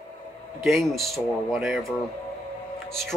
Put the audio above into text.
Game store, whatever.